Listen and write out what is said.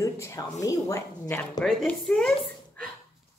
You tell me what number this is?